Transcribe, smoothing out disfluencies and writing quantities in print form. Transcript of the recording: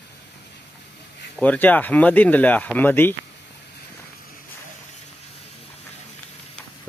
കുറച്ച് അഹമ്മദി ഉണ്ടല്ലോ, അഹമ്മദി.